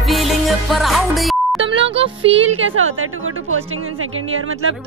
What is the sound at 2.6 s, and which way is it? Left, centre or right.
A woman's voice, right.